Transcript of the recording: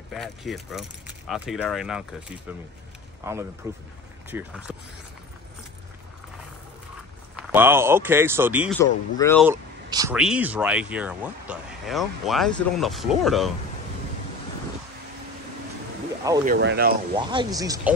Bad kids, bro. I'll tell you that right now, because you feel me? I don't live in proof of it. Cheers. I'm so wow, okay, so these are real trees right here. What the hell? Why is it on the floor, though? We out here right now. Why is these on?